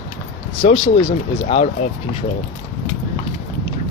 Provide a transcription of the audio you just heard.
Socialism is out of control.